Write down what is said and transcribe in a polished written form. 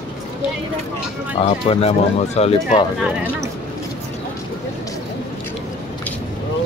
Apa nama Musali Park tu?